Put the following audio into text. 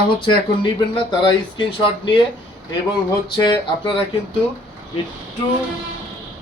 হচ্ছে এখন নিবেন না, তারা স্ক্রিনশট নিয়ে এবং হচ্ছে আপনারা কিন্তু একটু।